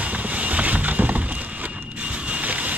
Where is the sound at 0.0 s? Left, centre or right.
Right.